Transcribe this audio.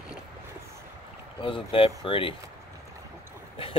Wasn't that pretty?